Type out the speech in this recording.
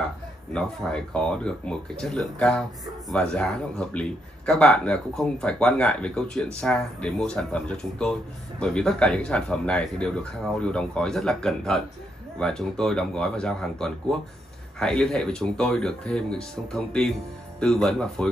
Nó phải có được một cái chất lượng cao và giá nó hợp lý. Các bạn cũng không phải quan ngại về câu chuyện xa để mua sản phẩm cho chúng tôi, bởi vì tất cả những sản phẩm này thì đều được Khang Audio đóng gói rất là cẩn thận và chúng tôi đóng gói và giao hàng toàn quốc. Hãy liên hệ với chúng tôi được thêm những thông tin, tư vấn và phối.